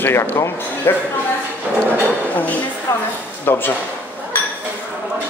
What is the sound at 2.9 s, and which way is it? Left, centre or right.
Speech, left.